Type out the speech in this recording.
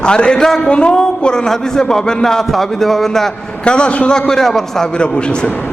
আর এটা কোনো কোরআন হাদিসে পাবেন না, সাহাবিতে পাবেন না। কাদা সোজা করে আবার সাহাবিরা বসেছেন।